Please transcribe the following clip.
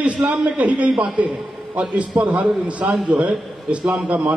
इस्लाम में कही गई बातें हैं और इस पर हर इंसान जो है इस्लाम का।